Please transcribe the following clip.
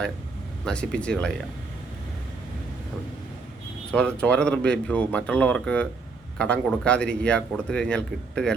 നശിപ്പിച്ച് കളയുക. ചോരദ്രവ്യേഭ്യോ മറ്റുള്ളവർക്ക് കടം കൊടുക്കാതിരിക്കുക, കൊടുത്തു കഴിഞ്ഞാൽ കിട്ടുകയില്ല.